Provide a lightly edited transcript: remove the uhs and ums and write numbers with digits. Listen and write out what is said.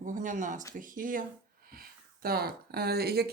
Вогняна стихія. Так, як